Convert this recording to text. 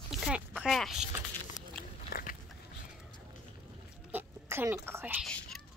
It kind of crashed. It kind of crashed.